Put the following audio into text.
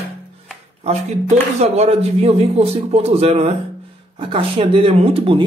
Acho que todos agora deviam vir com 5.0, né? A caixinha dele é muito bonita.